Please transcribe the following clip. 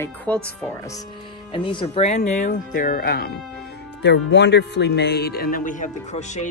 Make quilts for us. And these are brand new. They're wonderfully made. And then we have the crochet.